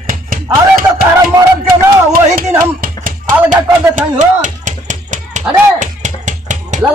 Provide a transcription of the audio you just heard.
अरे तो तारा मरद के ना वही दिन हम अलगा कर देते हो। अरे।